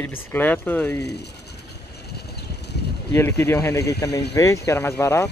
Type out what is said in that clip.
De bicicleta e ele queria um Renegade também verde, que era mais barato.